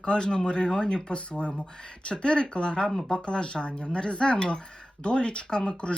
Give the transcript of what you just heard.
В кожному регіоні по-своєму. 4 кг баклажанів. Нарізаємо долічками.